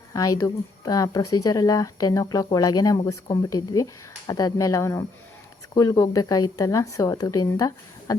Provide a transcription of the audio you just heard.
ಇದು ಪ್ರೊಸೀಜರೆಲ್ಲ 10 ಓ ಕ್ಲಾಕ್ ಒಳಗೇ ಮುಗಿಸ್ಕೊಂಡ್ಬಿಟ್ಟಿದ್ವಿ. ಅದಾದಮೇಲೆ ಅವನು ಸ್ಕೂಲ್ಗೆ ಹೋಗ್ಬೇಕಾಗಿತ್ತಲ್ಲ, ಸೊ ಅದರಿಂದ.